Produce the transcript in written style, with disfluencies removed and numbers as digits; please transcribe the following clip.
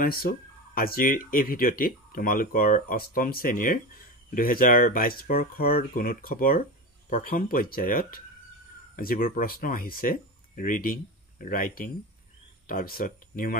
জনাইছোঁ। আজিৰ এই ভিডিঅ'টিত তোমালোকৰ অষ্টম শ্ৰেণীৰ 2022 বৰ্ষৰ গুণোৎসৱৰ প্ৰথম পৰ্যায়ত যিবোৰ প্ৰশ্ন আহিছে, ৰিডিং, ৰাইটিং, তাৰপিছত।